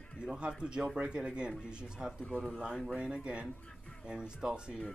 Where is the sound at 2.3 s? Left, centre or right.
Left.